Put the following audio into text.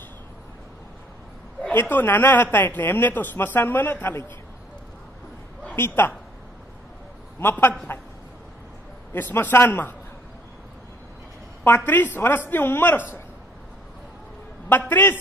એ તો નાના હતા એટલે એમને તો સ્મશાનમાં નતા લઈ ગયા. પિતા મફતભાઈ એ સ્મશાનમાં હતા. 35 વર્ષની ઉંમર છે, 32.